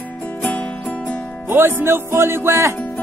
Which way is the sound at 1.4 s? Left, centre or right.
Right.